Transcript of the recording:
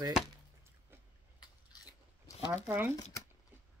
It. Okay.